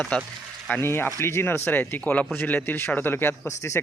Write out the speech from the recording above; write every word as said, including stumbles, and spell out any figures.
जातात. आणि आपली जी नर्सरी आहे ती कोल्हापूर जिल्ह्यातील शाडू तालुक्यात पस्तीस.